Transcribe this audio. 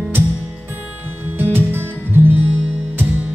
(no speech)